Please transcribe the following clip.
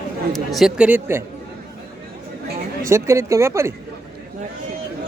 शेतकरी आहेत काय? शेतकरी आहेत का व्यापारी?